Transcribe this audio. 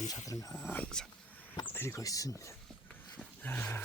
인사들은 항상 드리고 있습니다.